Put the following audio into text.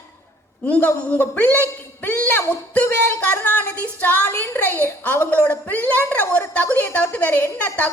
உங்க பிள்ளை முத்துவேல் கருணாநிதி ஸ்டாலின்ற அவங்களோட பிள்ளைன்ற ஒரு தகுதியை தவிர்த்து வேற என்ன?